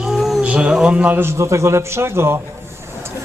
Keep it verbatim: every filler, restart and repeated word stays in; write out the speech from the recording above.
Że on należy do tego lepszego.